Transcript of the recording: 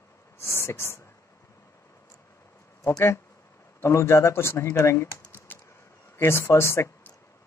6 से। ओके, तो हम लोग ज़्यादा कुछ नहीं करेंगे। केस फर्स्ट से।